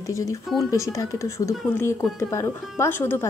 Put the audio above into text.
যদি ফুল বেশি থাকে তো শুধু ফুল দিয়ে করতে পারো, বা শুধু।